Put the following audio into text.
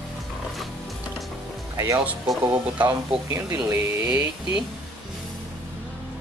Aí aos poucos eu vou botar um pouquinho de leite.